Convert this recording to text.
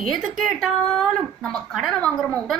எது கேட்டாலும் நம்ம கடனை வாங்குறோமோ உடனே.